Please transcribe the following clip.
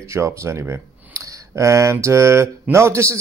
Jobs anyway. And now this is